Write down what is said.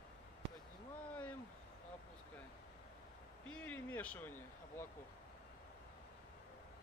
Поднимаем, опускаем. Перемешивание облаков.